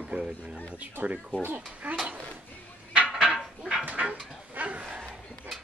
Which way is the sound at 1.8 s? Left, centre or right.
Right.